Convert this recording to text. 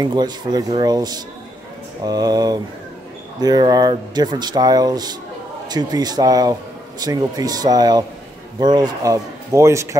Singlets for the girls. There are different styles, two-piece style, single-piece style, boys.